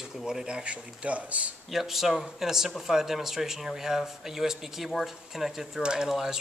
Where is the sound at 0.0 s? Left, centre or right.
Centre.